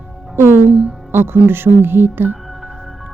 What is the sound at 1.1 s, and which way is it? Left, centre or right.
Speech, right.